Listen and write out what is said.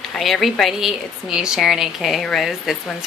Hi everybody, it's me, Sharon, aka Rose. This one's